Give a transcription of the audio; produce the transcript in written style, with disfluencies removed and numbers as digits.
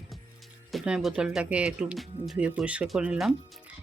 প্রথমে বোতলটাকে একটু ধুয়ে পরিষ্কার করে নিলাম।